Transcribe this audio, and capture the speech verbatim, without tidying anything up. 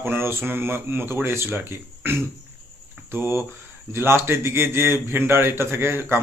পনেরো সময় মতো করে এসেছিলো আর কি। তো যে লাস্টের দিকে যে ভেন্ডার এটা থাকে।